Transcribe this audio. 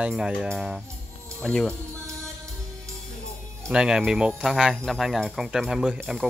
Ngày bao nhiêu? Nay ngày 11 tháng 2 năm 2020 em có.